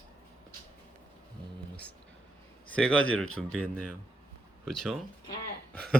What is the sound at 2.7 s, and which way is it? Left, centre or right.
Speech, centre.